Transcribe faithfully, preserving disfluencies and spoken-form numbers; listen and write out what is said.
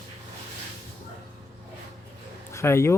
ไข่อยู่.